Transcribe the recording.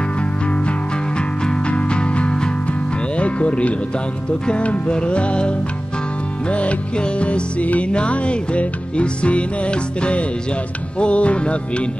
He corrido tanto que en verdad me quedé sin aire y sin estrellas. Una final.